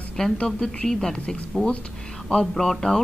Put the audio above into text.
Strength of the tree that is exposed or brought out.